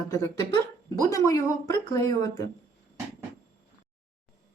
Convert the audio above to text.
Тепер будемо його приклеювати.